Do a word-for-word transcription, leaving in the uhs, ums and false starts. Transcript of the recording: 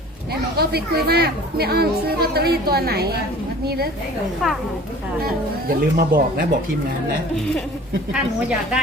แล้วหนูก็ไปคุยว่าแม่อ้อมซื้อลอตเตอรี่ตัวไหนวันนี้เด้อ ค่ะ อย่าลืมมาบอกนะ บอกทีมงานนะ ถ้าหนูอยากได้